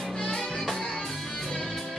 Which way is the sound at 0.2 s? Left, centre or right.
Centre.